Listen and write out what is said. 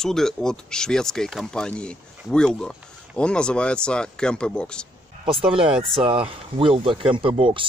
Посуды от шведской компании Wildo. Он называется Camperbox. Поставляется Wildo Camperbox.